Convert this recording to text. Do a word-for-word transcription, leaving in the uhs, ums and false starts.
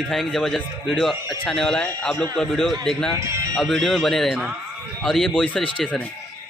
दिखाएंगे ज़बरदस्त वीडियो अच्छा आने वाला है। आप लोग पूरा वीडियो देखना और वीडियो में बने रहना। और ये बोईसर स्टेशन है।